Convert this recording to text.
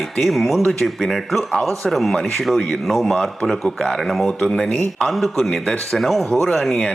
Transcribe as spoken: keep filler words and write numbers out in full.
అయితే ముందు చెప్పినట్లు అవసరం మనిషిలో ఎన్నో మార్పులకు కారణమవుతుందని అందుకు నిదర్శనం హోరాని.